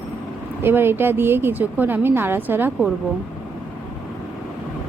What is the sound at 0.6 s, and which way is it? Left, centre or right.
Speech, right.